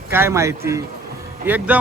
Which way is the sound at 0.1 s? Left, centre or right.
Centre.